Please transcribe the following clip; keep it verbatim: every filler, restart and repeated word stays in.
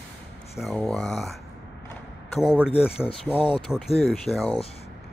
So uh, come over to get some small tortilla shells.